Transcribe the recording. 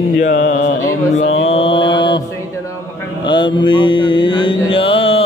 Ya Allah. Amin ya.